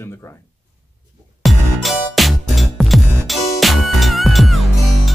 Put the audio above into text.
The crying.